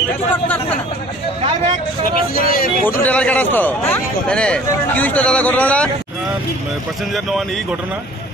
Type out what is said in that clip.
কিছু করতে পারছে না। অটো ড্রাইভার কেন আসতো? কি হয়েছিল দাদা ঘটনাটা? প্যাসেঞ্জার নেওয়া এই ঘটনা।